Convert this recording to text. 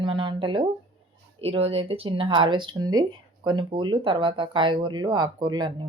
మన వంటలు. ఈరోజైతే చిన్న హార్వెస్ట్ ఉంది. కొన్ని పూలు, తర్వాత కాయగూరలు, ఆకుకూరలు అన్నీ.